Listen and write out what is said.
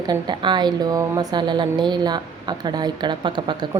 ఎందుకంటే ఆయిల్ మసాలాలు అన్నీ ఇలా అక్కడ ఇక్కడ పక్క పక్కకు.